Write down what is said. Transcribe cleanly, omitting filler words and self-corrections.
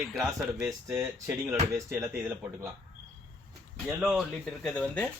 கிராஸோட waste, செடிங்களோட waste எல்லாத்தையும் இதில் போட்டுக்கலாம். எல்லோ லிட் இருக்கிறது வந்து.